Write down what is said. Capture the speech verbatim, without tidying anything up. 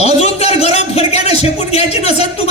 अजून जर गरम फडक्यानं शेकून घ्यायची नसेल.